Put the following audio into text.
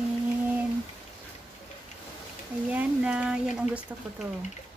Ayan na. Yan ang gusto ko to.